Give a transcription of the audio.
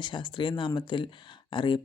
ശാസ്ത്രീയ നാമത്തിൽ.